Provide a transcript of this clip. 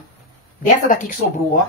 Dessa daqui que sobrou, ó.